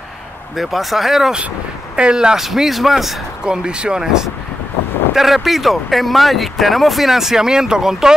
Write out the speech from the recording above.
De pasajeros en las mismas condiciones. Te repito, en Magic tenemos financiamiento con todo.